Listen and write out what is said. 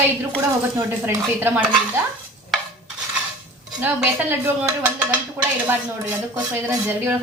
ಇದ್ರೂ ಕೂಡ ಹೋಗುತ್ತೆ ನೋಡ್ರಿ ಫ್ರೆಂಡ್ಸ್ ಈ ಥರ ಮಾಡೋದ್ರಿಂದ. ನಾವು ಬೇಸನ್ ಲಡ್ಡು ನೋಡ್ರಿ, ಒಂದು ಗಂಟು ಕೂಡ ಇರಬಾರ್ದು ನೋಡ್ರಿ. ಅದಕ್ಕೋಸ್ಕರ ಇದನ್ನ ಜರಡಿ ಒಳಗೆ.